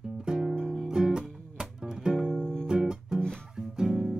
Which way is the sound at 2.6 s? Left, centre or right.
Centre.